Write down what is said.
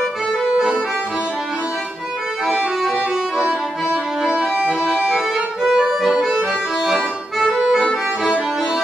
(no speech)